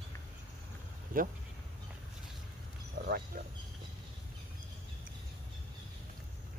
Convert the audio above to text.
그죠? Alright.